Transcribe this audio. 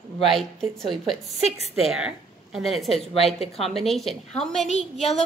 So we put 6 there, and then it says write the combination. How many yellow